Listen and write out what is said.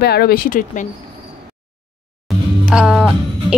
আরও বেশি ট্রিটমেন্ট।